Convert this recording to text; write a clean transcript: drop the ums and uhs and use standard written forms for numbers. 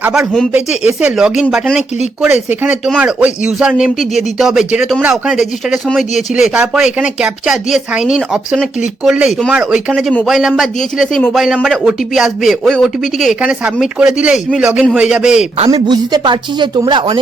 আবার হোম পেজে এসে লগ ইন বাটনে ক্লিক করে সেখানে তোমার ওই ইউজার নেমটি দিয়ে দিতে হবে, যেটা তোমরা ওখানে রেজিস্টারের সময় দিয়েছিলে। তারপর এখানে ক্যাপচা দিয়ে সাইন ইন অপশনে ক্লিক করলেই তোমার ওইখানে যে মোবাইল নাম্বার দিয়েছিলে সেই মোবাইল নাম্বারে ওটিপি আসবে। ওই ওটিপিটিকে এখানে সাবমিট করে দিলেই তুমি লগ ইন হয়ে যাবে। আমি বুঝতে পারছি যে তোমরা অনেক।